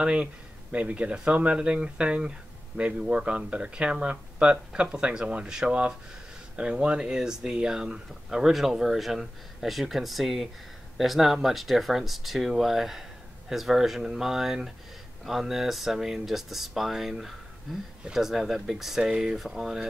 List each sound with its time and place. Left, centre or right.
0.0 s speech: centre